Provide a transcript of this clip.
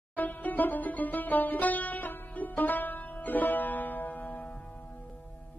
(no speech)